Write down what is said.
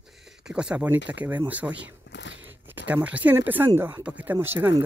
Qué cosa bonita que vemos hoy. Estamos recién empezando, porque estamos llegando.